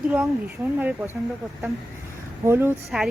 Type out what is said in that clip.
রং ভীষণভাবে পছন্দ করতাম, হলুদ শাড়ি।